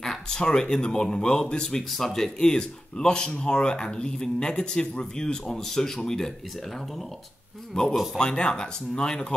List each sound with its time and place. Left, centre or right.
0.0 s speech: centre
1.8 s speech: centre
7.9 s speech: centre
8.2 s speech: left